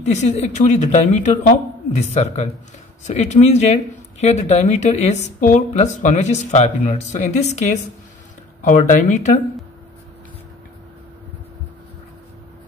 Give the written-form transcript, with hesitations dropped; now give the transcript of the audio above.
This is actually the diameter of this circle. So it means that here the diameter is 4 plus 1, which is 5 units. So in this case, our diameter